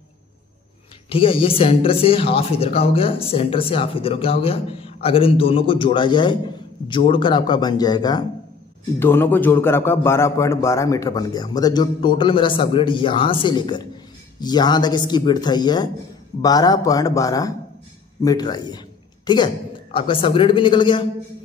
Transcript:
ठीक है, ये सेंटर से हाफ इधर का हो गया, सेंटर से हाफ इधर क्या हो गया। अगर इन दोनों को जोड़ा जाए, जोड़कर आपका बन जाएगा, दोनों को जोड़कर आपका 12.12 मीटर बन गया। मतलब जो टोटल मेरा सबग्रेड यहाँ से लेकर यहाँ तक इसकी विड्थ आई है 12.12 मीटर आई है। ठीक है, आपका सबग्रेड भी निकल गया।